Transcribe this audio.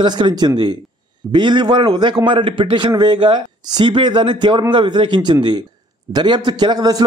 తిరస్కరించింది. బెయిల్ ఇవ్వాలని ఉదయ్ కుమార్ రెడ్డి పిటిషన్ వేయగా సిబిఐ దాన్ని తీవ్రంగా వ్యతిరేకించింది. దర్యాప్తు కీలక దశలో.